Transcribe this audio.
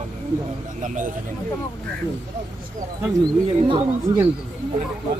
அந்த அம்மா. இங்கே.